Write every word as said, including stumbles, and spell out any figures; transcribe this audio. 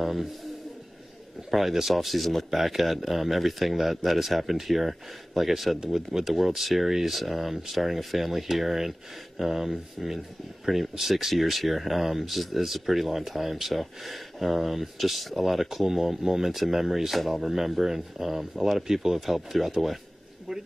Um, probably this offseason, look back at um, everything that, that has happened here. Like I said, with, with the World Series, um, starting a family here, and um, I mean, pretty six years here. Um, this is, this is a pretty long time. So um, just a lot of cool mo- moments and memories that I'll remember, and um, a lot of people have helped throughout the way.